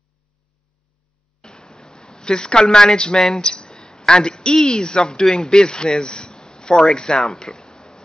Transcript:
Fiscal management and ease of doing business, for example.